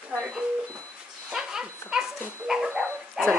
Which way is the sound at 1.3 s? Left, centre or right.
Centre.